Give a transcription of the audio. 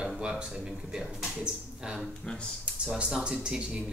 And work so Mim could be at home with the kids. Nice. So I started teaching English.